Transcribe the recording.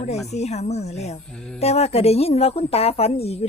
ได้ 4-5 มื้อแล้ว เออ แต่ว่าก็ได้ยินว่าคุณตาฝันอีกอยู่